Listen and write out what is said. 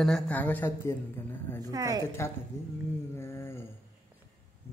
นะตาก็ชัดเจนเหมือนกันนะดูตาชัดๆหน่อยสินี่ไง